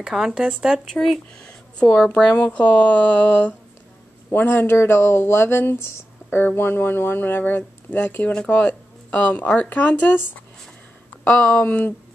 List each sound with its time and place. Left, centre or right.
0.0 s speech: centre
0.9 s speech: centre
2.0 s a woman's voice: centre
4.3 s speech: left